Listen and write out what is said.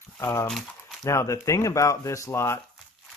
Now, the thing about this lot